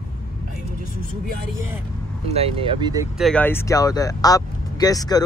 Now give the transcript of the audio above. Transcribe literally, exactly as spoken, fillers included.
भाई मुझे सुसु भी आ रही है। नहीं नहीं अभी देखते हैं गाइस क्या होता है, आप गेस करो।